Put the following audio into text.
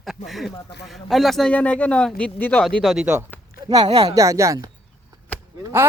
Ang lakas na yan eh, no? Dito, dito, dito. Yan, yan, dyan, dyan.